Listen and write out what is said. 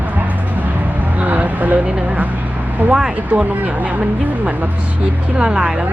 เออจะเลอะนิดนึงนะคะ เพราะว่าไอตัวนมเหนียวเนี่ยมันยืดเหมือนแบบชีสที่ละลายแล้ว